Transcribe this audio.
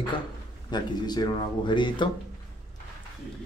Y aquí se hicieron un agujerito.